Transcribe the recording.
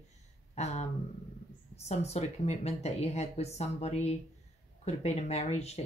Some sort of commitment that you had with somebody. Could have been a marriage that